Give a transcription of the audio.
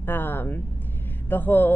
The whole